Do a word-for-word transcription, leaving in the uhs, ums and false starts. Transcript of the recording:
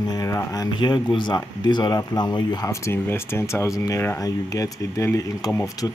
Naira. And here goes uh, this other plan where you have to invest ten thousand naira and you get a daily income of two.